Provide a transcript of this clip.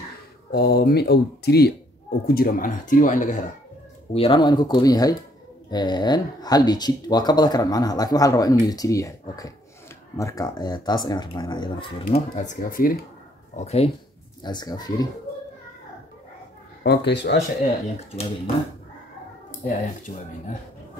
Oo mi o three uu ku jiro, macnaha three waa in laga helaa. Ugu yaraan waa inuu ka kooban yahay hal digit. Waa ka badan karaan macnaha, laakiin waxaa la rabaa inuu mido three yahay. Okay, marka taas ayaan rabnaa inaan iyadana fiirino. Aad iskaga fiiri. Okay, aad iskaga fiiri. Okay, su-aasha A ayaan ka jawaabeynaa. A ayaan ka jawaabeynaa.